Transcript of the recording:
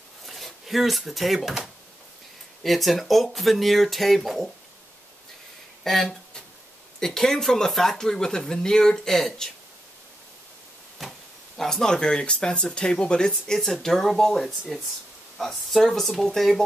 Here's the table. It's an oak veneer table, and it came from the factory with a veneered edge. Now, it's not a very expensive table, but it's a durable, it's a serviceable table.